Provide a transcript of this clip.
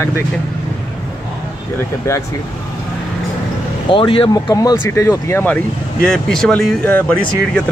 देखें, ये देखें बैक सीट, और ये मुकम्मल सीटें जो होती हैं हमारी, ये पीछे वाली बड़ी सीट ये।